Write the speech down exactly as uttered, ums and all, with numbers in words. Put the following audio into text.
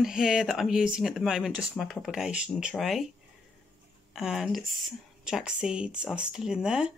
Here that I'm using at the moment, just my propagation tray, and its jack seeds are still in there.